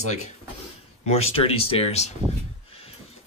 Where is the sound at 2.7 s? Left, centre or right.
Left.